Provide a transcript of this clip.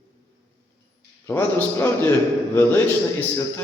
Провадив справді величне і святе.